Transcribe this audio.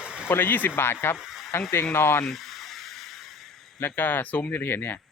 คนละ20 บาทครับ ทั้งเตียงนอน แล้วก็ซุ้มที่เราเห็นเนี่ย